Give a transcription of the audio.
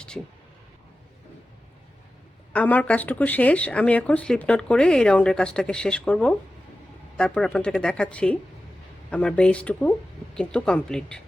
আমার কাজটুকু শেষ। আমি এখন স্লিপ not করে এই রাউন্ডের কাজটাকে শেষ করব। তারপর আপনাদেরকে দেখাচ্ছি আমার বেসটুকু কিন্তু কমপ্লিট।